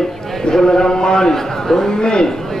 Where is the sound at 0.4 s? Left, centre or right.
Left.